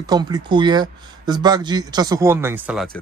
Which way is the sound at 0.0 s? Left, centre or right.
Centre.